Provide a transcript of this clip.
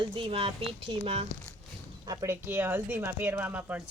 હલ્દીમાં, પીઠીમાં, આપણે કે હલ્દીમાં પહેરવામાં પણ.